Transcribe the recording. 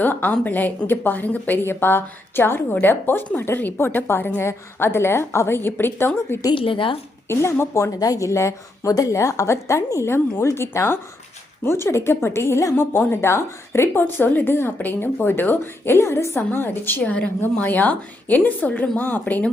ஆம்பளை, இங்க பாருங்க பெரியப்பா, சாருவோட போஸ்ட்மார்ட்டம் ரிப்போர்ட்டை பாருங்க. அதுல அவ இப்படி தொங்க விட்டு இல்லதா இல்லாம போனதா இல்லை, முதல்ல அவ தண்ணியில மூழ்கித்தான் மூச்சடைக்கப்பட்டு இல்லாம போனதா ரிப்போர்ட் சொல்லுது அப்படின்னு போது எல்லாரும் செம அதிர்ச்சி ஆறாங்க. மாயா என்ன சொல்றமா அப்படின்னு.